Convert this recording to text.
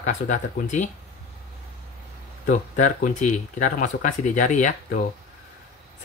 Apakah sudah terkunci? Tuh, terkunci. Kita harus masukkan sidik jari ya. Tuh.